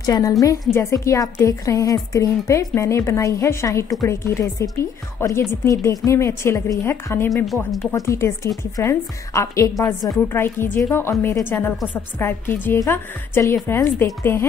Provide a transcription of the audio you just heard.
Channel में। जैसे कि आप देख रहे हैं स्क्रीन पे, मैंने बनाई है शाही टुकड़े की रेसिपी और ये जितनी देखने में अच्छी लग रही है, खाने में बहुत बहुत ही टेस्टी थी। फ्रेंड्स, आप एक बार ज़रूर ट्राई कीजिएगा और मेरे चैनल को सब्सक्राइब कीजिएगा। चलिए फ्रेंड्स देखते हैं।